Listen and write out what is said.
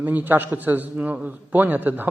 Мені тяжко це, ну, поняти, да?